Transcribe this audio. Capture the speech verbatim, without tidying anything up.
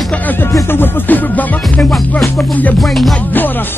The earth to pistol whip a stupid brother and watch blood flow from your brain like water.